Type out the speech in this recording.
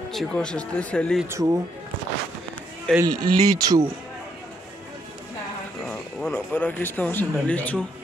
Chicos, este es el Ichu. El Lichu. Bueno, por aquí estamos en el Ichu.